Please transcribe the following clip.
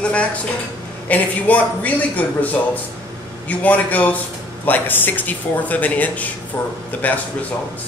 The maximum. And if you want really good results, you want to go like a 64th of an inch for the best results.